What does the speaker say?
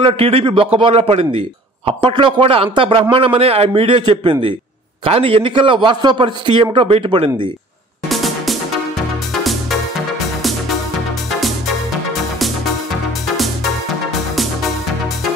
TDP బొక్కబోర్లా పడింది. అప్పట్లో కూడా అంతా బ్రహ్మాండమనే ఆ మీడియా చెప్పింది. కానీ ఎన్నికల్లో వాస్తవ పరిస్థితి ఏమిటో బయటపడింది.